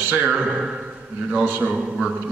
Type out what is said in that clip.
Sayre, but it also worked.